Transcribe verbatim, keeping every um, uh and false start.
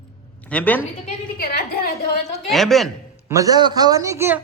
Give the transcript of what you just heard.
હે બેન? તો કહેતી હતી કે રાધે રાધે, હવે તો કે. હે બેન, મજા આવે ખાવાની કે?